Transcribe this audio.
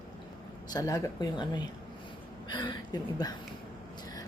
Sa alaga ko yung ano eh. Yung iba.